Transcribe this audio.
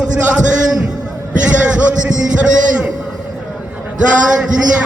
উপস্থিত আছেন বিশেষ অতিথি হিসেবে যিনি।